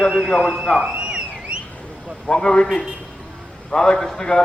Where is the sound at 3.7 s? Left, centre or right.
Centre.